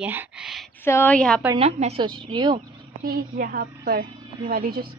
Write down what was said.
सो यहाँ पर ना मैं सोच रही हूँ कि यहाँ पर ये वाली जो।